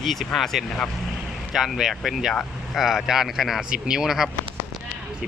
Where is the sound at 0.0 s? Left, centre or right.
Centre.